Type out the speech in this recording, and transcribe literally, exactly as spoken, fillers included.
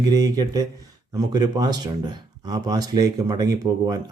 അനുഗ്രഹിക്കട്ടെ. നമുക്കൊരു പാസ്റ്റുണ്ട്. ആ പാസ്റ്റിലേക്ക് മടങ്ങിപ്പോകുവാൻ.